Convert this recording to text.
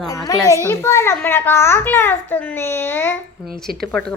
ఆకలేస్తుంది. వెళ్ళిపోవాలమ్మ, నాకు ఆకలి వస్తుంది. నీ చిట్టు పట్టుకు.